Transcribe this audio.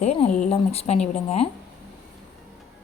நல்லா மிக்ஸ் பண்ணி விடுங்க.